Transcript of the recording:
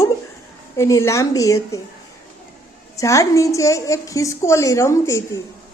એની લાંબી હતી. ઝાડ નીચે એક ખિસકોલી રમતી હતી.